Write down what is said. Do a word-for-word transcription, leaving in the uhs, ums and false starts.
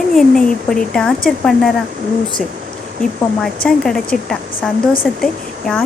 என்னை இப்படி டார்ச்சர் பண்ணறான் லூசு. இப்போ மச்சான் கிடைச்சிட்டான் சந்தோஷத்தை யார்.